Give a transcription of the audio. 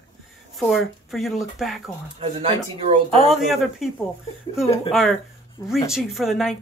For you to look back on. As a 19-year-old, all the other people who are reaching for the